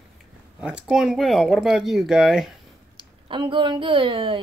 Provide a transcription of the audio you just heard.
It's going well. What about you, Guy? I'm going good.